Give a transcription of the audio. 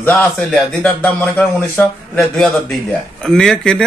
যা আছে লিয়া, যেটার দাম মনে করেন 1900, 2000 দিলে নিয়ে কিনে।